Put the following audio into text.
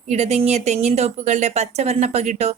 ഇടതിങ്ങിയ തെങ്ങിൻ തോപ്പുകളുടെ പച്ചവർണ്ണ പകിട്ടോ.